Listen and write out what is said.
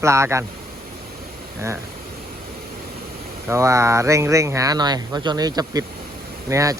ปลากัน นะ ก็ว่าเร่งหาหน่อยเพราะช่วงนี้จะปิด เนี่ย